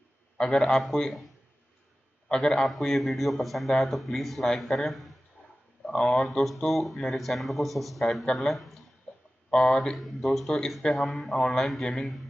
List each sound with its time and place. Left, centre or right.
0.4 s a man's voice: centre
9.1 s a sound: centre
9.5 s a man's voice: centre